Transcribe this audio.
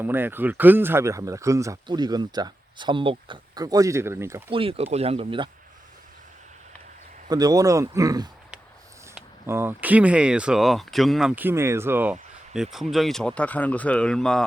때문에 그걸 근삽이라 합니다. 근삽, 뿌리 근자, 삽목 꺾어지지. 그러니까 뿌리 꺾어지 한 겁니다. 근데 요거는 김해에서, 경남 김해에서 품종이 좋다 하는 것을 얼마